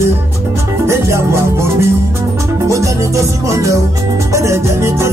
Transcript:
Èlé àbọ̀ àkọ́bí, ó jẹ́ni tó símọ̀lẹ̀ o, ó dẹ̀ jẹ́ni tó.